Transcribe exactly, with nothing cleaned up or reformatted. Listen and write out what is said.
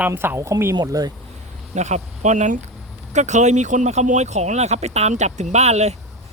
ตามเสาเขามีหมดเลย นะครับ เพราะฉะนั้น ก็เคยมีคนมาขโมยของแล้วครับ ไปตามจับถึงบ้านเลย